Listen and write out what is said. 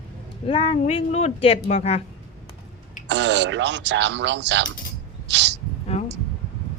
ล่างวิ่งรูด7บ่ค่ะ เออ รอง 3 รอง 3 เอา